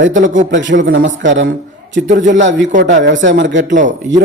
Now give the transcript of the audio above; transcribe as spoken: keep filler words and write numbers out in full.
రైతులకు, ప్రేక్షకులకు నమస్కారం. చిత్తూరు జిల్లా వికోట వ్యవసాయ మార్కెట్లో ఈ.